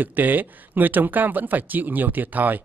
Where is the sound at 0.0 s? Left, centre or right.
Right.